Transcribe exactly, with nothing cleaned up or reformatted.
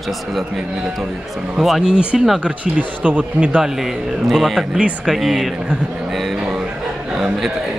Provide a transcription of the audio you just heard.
Честно сказать, мы, мы готовы соревноваться. Ну, они не сильно огорчились, что вот медаль была так Не, не, не, близко и... Не, не, не, не, это,